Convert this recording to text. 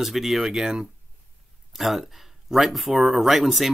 This video again, right before or right when Samuel.